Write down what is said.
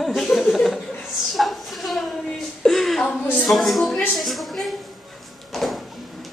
Шо прави? А можеш да скокнеш, ај скокни.